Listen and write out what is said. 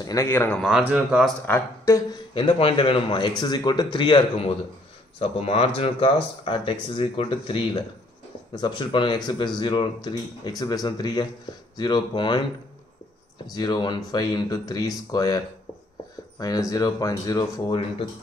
என்ன கேட்குறாங்க? Marginal cost at எந்த பாயிண்ட்டை வேணுமா? X is equal to த்ரீயாக இருக்கும்போது. ஸோ அப்போ marginal cost at x is equal to த்ரீயில் சப்ஸ்டியூட் பண்ணுங்க. X plus 0 3, x plus 3 0.015 into 3 square minus 0.04 into.